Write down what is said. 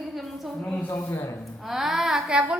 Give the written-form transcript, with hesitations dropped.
মুছামুছি হয়নি। হ্যাঁ, কেবল।